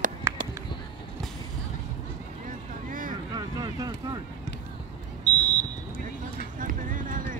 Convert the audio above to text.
Turn, turn, turn, turn. Step it in, Alex.